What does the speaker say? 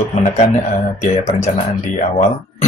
Menekan biaya perencanaan di awal.